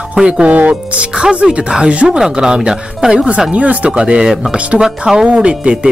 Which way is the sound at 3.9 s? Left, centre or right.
Right.